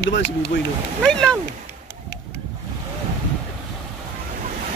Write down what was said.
Duman si Buboy, no? Ngayon lang.